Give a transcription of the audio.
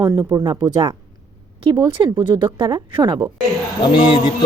অন্নপূর্ণা পূজা। কি বলছেন পুজো উদ্যোক্তারা, শোনাবো। আমি দীপ্ত।